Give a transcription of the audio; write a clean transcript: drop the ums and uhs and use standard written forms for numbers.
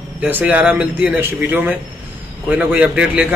जैसे ही आराम मिलती है नेक्स्ट वीडियो में कोई ना कोई अपडेट लेकर।